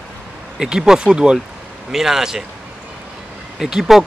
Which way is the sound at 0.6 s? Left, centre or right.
Centre.